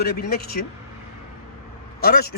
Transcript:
Görebilmek için araç.